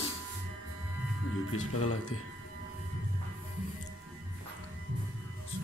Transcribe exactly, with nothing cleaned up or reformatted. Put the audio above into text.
U P S लगा लगते।